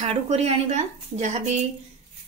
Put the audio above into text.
ଝାଡ଼ୁ କରି ଆଣିବା ଯାହା ବି।